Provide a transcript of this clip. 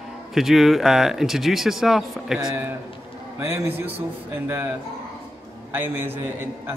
Could you introduce yourself? My name is Yusuf and I am a